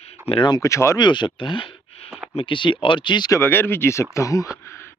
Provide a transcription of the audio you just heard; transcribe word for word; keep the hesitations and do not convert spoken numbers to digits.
मेरा नाम कुछ और भी हो सकता है, मैं किसी और चीज़ के बगैर भी जी सकता हूँ।